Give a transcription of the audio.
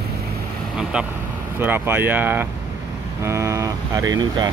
Mantap Surabaya hari ini udah.